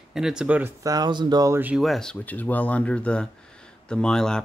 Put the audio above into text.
And it's about $1,000 US, which is well under the MyLap